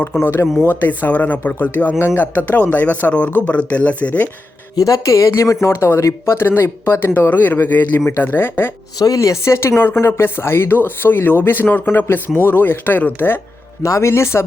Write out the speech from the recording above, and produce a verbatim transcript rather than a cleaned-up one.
ನೋಡ್ಕೊಂಡು ಹೋದರೆ ಮೂವತ್ತೈದು ಸಾವಿರ ನಾವು ಪಡ್ಕೊಳ್ತೀವಿ. ಹಂಗಂಗೆ ಹತ್ತತ್ರ ಒಂದು ಐವತ್ತು ಸಾವಿರವರೆಗೂ ಬರುತ್ತೆ ಎಲ್ಲ ಸೇರಿ. ಇದಕ್ಕೆ ಏಜ್ ಲಿಮಿಟ್ ನೋಡ್ತಾ ಹೋದ್ರೆ ಇಪ್ಪತ್ತರಿಂದ ಇಪ್ಪತ್ತೆಂಟುವರೆಗೂ ಇರಬೇಕು ಏಜ್ ಲಿಮಿಟ್ ಆದರೆ. ಸೊ ಇಲ್ಲಿ S C S ಟಿಗೆ ನೋಡ್ಕೊಂಡ್ರೆ ಪ್ಲಸ್ ಐದು, ಸೊ ಇಲ್ಲಿ O B C ನೋಡ್ಕೊಂಡ್ರೆ ಪ್ಲಸ್ ಮೂರು ಎಕ್ಸ್ಟ್ರಾ ಇರುತ್ತೆ. ನಾವಿಲ್ಲಿ ಸಬ್.